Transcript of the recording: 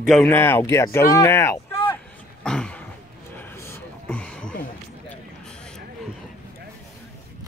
Go now. Yeah, go now.